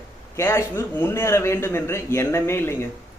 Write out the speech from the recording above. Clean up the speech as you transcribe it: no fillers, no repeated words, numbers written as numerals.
காஷ்மீர் முன்னேற வேண்டும் என்று எண்ணமே இல்லைங்க.